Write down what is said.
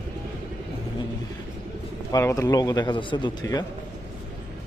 পারাবতের logo দেখা যাচ্ছে দূর থেকে।